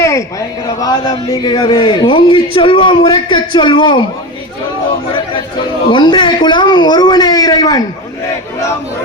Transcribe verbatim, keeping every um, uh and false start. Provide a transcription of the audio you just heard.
பயங்கரவாதம் நீங்குகவே. ஓங்கிச் சொல்வோம், உரக்கச் சொல்வோம். ஒன்றே குலம், ஒருவனே இறைவன்.